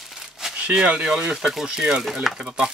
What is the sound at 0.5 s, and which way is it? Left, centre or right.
Speech, right.